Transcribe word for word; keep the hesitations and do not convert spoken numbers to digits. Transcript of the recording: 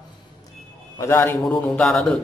Ngoài ra thì module chúng ta đã được.